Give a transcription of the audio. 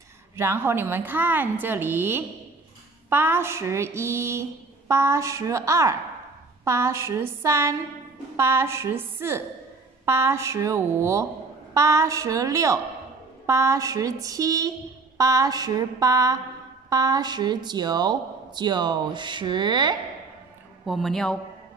然后你们看这里，81、82、83、84、85、86、87、88、89、90。我们要。